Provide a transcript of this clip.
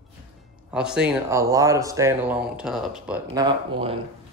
I've seen a lot of standalone tubs, but not one